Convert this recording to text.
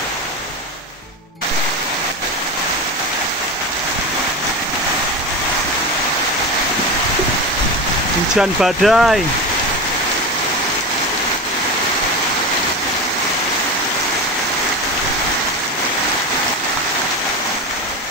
Hujan badai.